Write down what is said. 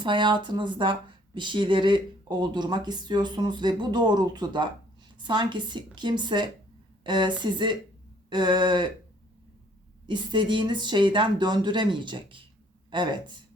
Hayatınızda bir şeyleri oldurmak istiyorsunuz ve bu doğrultuda sanki kimse sizi istediğiniz şeyden döndüremeyecek. Evet.